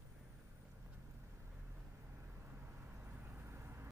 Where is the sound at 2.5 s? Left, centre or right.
Right.